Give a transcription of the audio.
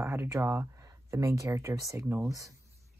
How to draw the main character of Signals.